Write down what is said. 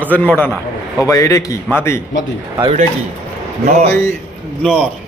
Urgent মডানা। ও ভাই, এটা কি মাদি? মাদি। আর ওইটা কি? নর? ভাই নর।